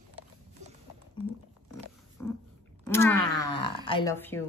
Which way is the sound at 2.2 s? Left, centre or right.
Centre.